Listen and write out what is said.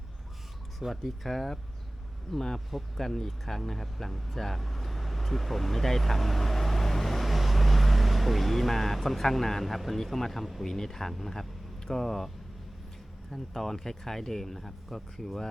สวัสดีครับ มาพบกันอีกครั้งนะครับ หลังจาก ที่ผมไม่ได้ทำ ปุ๋ยมาค่อนข้างนานครับ วันนี้ก็มาทำปุ๋ยในถังนะครับ ก็ ขั้นตอนคล้ายๆเดิมนะครับ ก็คือว่า